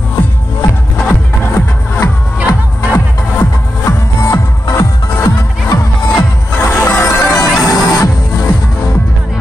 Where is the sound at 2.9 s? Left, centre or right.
Left.